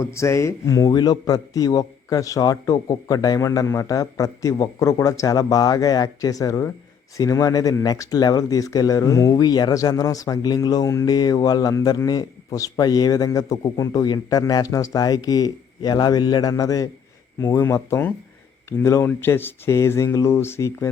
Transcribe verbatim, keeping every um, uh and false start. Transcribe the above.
వచ్చాయి. మూవీలో ప్రతి ఒక్క షాట్ ఒక్కొక్క డైమండ్ అనమాట. ప్రతి ఒక్కరు కూడా చాలా బాగా యాక్ట్ చేశారు. సినిమా అనేది నెక్స్ట్ లెవెల్కి తీసుకెళ్లారు. మూవీ ఎర్రచందనం స్మగ్లింగ్లో ఉండి వాళ్ళందరినీ పుష్ప ఏ విధంగా తొక్కుకుంటూ ఇంటర్నేషనల్ స్థాయికి ఎలా వెళ్ళాడన్నది మూవీ మొత్తం. ఇందులో ఉంచే చేజింగ్లు, సీక్వెన్స్.